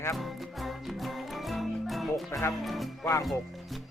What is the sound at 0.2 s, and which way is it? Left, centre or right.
Music, centre.